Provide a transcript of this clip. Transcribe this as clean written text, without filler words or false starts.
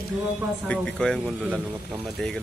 Bikoyém ngolu lula lungap kama dege.